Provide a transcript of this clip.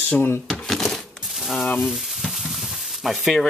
Soon. My favorite.